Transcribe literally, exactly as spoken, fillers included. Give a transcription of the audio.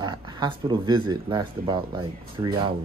Hospital visit lasts about like three hours.